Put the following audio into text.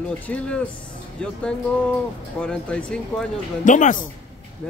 Los chiles, yo tengo 45 años vendiendo. No más.